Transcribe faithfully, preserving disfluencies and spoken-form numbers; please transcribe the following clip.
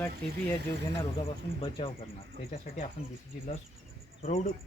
T बी या जीवघेण्या रोगापासून बचाव करणार, त्याच्यासाठी आपण B C G लस प्रौढ.